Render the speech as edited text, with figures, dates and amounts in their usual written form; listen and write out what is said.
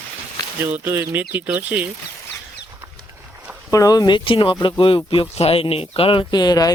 જો તો એ મેથી તો છે, પણ હવે મેથીનો આપણે કોઈ ઉપયોગ થાય નહીં, કારણ કે રાઈ.